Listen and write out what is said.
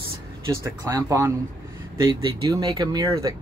Just a clamp on. They do make a mirror that